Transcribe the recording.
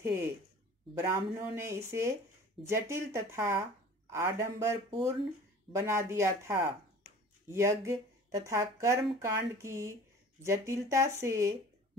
थे। ब्राह्मणों ने इसे जटिल तथा आडंबरपूर्ण बना दिया था। यज्ञ तथा कर्म कांड की जटिलता से।